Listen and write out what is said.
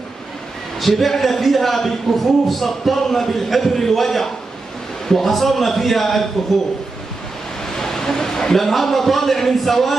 شبعنا فيها بالكفوف، سطرنا بالحبر الوجع وحصرنا فيها ألف خوف. لا نهارنا طالع من سواد.